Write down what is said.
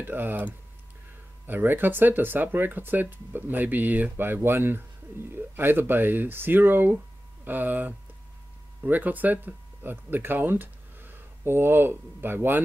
A record set, a subrecord set, but maybe by one, either by zero record set, the count, or by one.